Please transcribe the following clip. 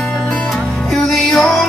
You're the only.